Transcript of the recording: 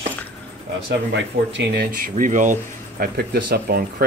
7 by 14 inch rebuild. I picked this up on Craigslist.